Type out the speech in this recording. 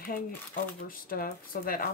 Hangover stuff so that I